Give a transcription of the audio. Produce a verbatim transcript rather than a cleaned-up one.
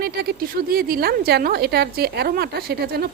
এটাকে টিস্যু দিয়ে দিলাম যেন এটার যে অ্যারোমাটা সেটা যেন।